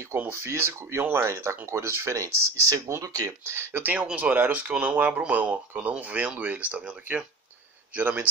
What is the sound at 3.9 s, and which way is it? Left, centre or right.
Speech, centre.